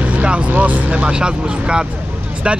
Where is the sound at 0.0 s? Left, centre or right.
Right.